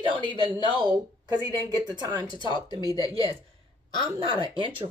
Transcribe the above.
Don't even know, because he didn't get the time to talk to me, that yes, I'm not an introvert.